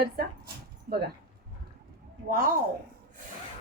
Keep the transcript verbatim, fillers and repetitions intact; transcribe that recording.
बघा, वाव.